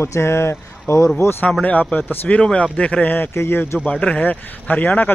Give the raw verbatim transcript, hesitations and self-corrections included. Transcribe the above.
पहुंचे हैं और वो सामने आप तस्वीरों में आप देख रहे हैं कि ये जो बॉर्डर है हरियाणा का।